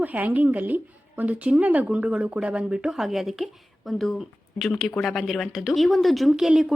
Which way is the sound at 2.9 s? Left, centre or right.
Centre.